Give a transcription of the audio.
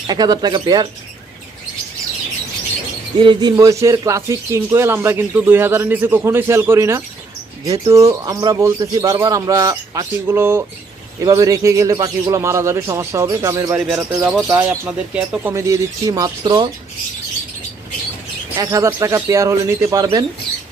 1000 টাকা পেয়ার। 30 দিন বয়সের ক্লাসিক কিং কোয়েল আমরা কিন্তু 2000-এর নিচে কখনোই সেল করি না। যেহেতু আমরা বলতেছি বারবার, আমরা পাখিগুলো এভাবে রেখে গেলে পাখিগুলো মারা যাবে, সমস্যা হবে, গ্রামের বাড়ি বেড়াতে যাব, তাই আপনাদেরকে এত কমে দিয়ে দিচ্ছি, মাত্র 1000 টাকা পেয়ার হলে নিতে পারবেন।